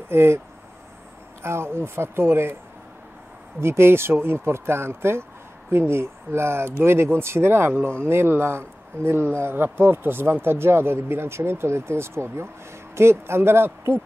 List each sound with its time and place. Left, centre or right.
0.1 s speech: right
1.4 s speech: right
3.6 s speech: right